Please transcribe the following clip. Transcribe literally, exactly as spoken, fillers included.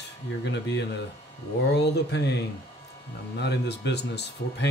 you're gonna be in a world of pain. And I'm not in this business for pain.